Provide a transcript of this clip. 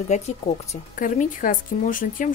Сжигать ей когти. Кормить хаски можно тем